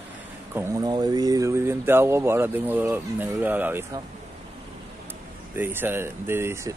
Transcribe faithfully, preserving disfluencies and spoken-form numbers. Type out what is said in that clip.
Como no bebí suficiente agua, pues ahora tengo dolor, me duele la cabeza. De, de,